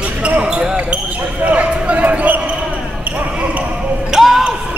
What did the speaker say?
Yeah, that would have been better.